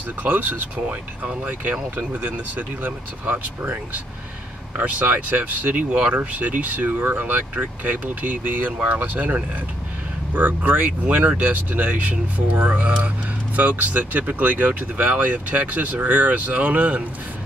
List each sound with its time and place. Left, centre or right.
0.2 s speech: right
2.1 s speech: right